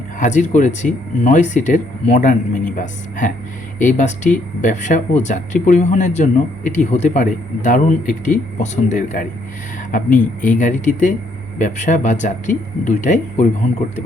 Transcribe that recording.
হাজির করেছি 9 সিটের মডার্ন মিনিবাস। হ্যাঁ, এই বাসটি ব্যবসা ও যাত্রী পরিবহনের জন্য এটি হতে পারে দারুণ একটি পছন্দের গাড়ি। আপনি এই গাড়িটিতে ব্যবসা বা যাত্রী দুইটাই পরিবহন করতে।